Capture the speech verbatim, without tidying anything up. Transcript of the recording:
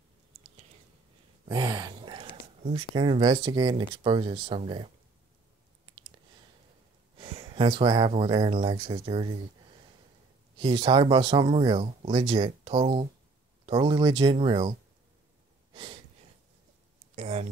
Man, who's gonna investigate and expose this someday? That's what happened with Aaron Alexis, dude. He, he's talking about something real, legit, total, totally legit and real. And